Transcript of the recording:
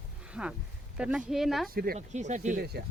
हां, तर ना हे ना पक्षीसाठी.